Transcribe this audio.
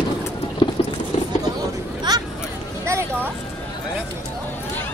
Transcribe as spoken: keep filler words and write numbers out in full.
あ、誰が？